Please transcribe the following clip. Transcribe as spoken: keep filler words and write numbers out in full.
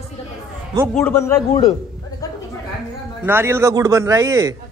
वो गुड़ बन रहा है, गुड़, नारियल का गुड़ बन रहा है ये।